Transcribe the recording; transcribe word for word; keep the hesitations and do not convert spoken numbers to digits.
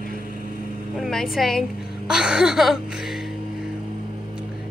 What am I saying?